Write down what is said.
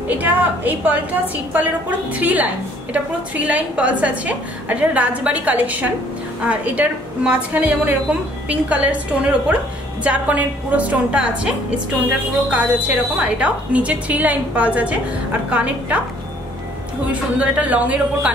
এটা এই পার্লটা সিট পার্লের ওপর 3 লাইন, এটা পুরো 3 লাইন পার্লস আছে। আর এটা রাজবাড়ি কালেকশন। আর এটার মাঝখানে যেমন এরকম পিঙ্ক কালার স্টোনের ওপর জারকনের পুরো স্টোনটা আছে, এই স্টোনটার পুরো কাজ আছে এরকম। আর এটাও নিচে 3 লাইন পার্লস আছে। আর কানেরটা খুবই সুন্দর, এটা লং এর ওপর।